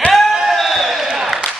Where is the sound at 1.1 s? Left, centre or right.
Centre.